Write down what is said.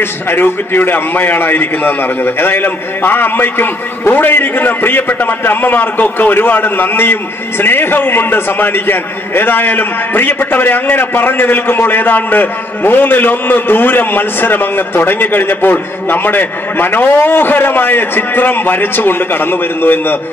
അരൂക്കുറ്റിയുടെ അമ്മയാണായിരിക്കുന്നതെന്ന് അറിഞ്ഞത്. ഏതായാലും ആ അമ്മയ്ക്കും കൂടെ ഇരിക്കുന്ന പ്രിയപ്പെട്ട മറ്റമ്മമാർക്കൊക്കെ ഒരുപാട് നന്ദിയും സ്നേഹവുമുണ്ട് സമ്മാനിക്കാൻ. ഏതായാലും പ്രിയപ്പെട്ടവരെ, അങ്ങനെ പറഞ്ഞു നിൽക്കുമ്പോൾ ഏതാണ്ട് 1/3 ദൂരം മത്സരം അങ്ങ് തുടങ്ങിക്കഴിഞ്ഞപ്പോൾ നമ്മുടെ മനോഹരമായ ചിത്രം വരച്ചുകൊണ്ട് കടന്നു വരുന്നു എന്ന്.